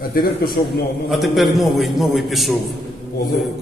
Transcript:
А тепер пішов новий. А тепер новий пішов. Позов.